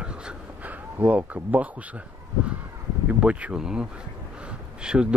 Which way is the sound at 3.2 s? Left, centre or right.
Right.